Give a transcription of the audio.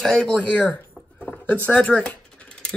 Table here. And Cedric.